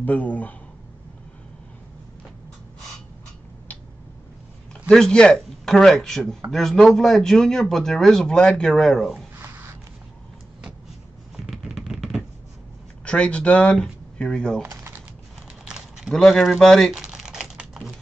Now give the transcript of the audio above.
Boom. There's, yeah, correction. There's no Vlad Jr., but there is Vlad Guerrero. Trade's done. Here we go. Good luck, everybody.